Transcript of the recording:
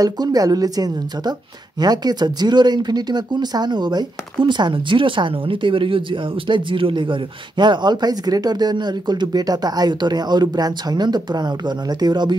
कुन भ्यालुले चेन्ज हुन्छ त? यहाँ के छ? जिरो र इन्फिनिटीमा कुन सानो हो भाइ? कुन सानो? जिरो सानो हो नि। त्यही भएर यो उसलाई जिरोले गर्यो। यहाँ alpha is greater than equal to beta त आयो, तर यहाँ अरू ब्रान्च छैन नि त प्रिन्ट आउट गर्नलाई। त्यही भएर अब।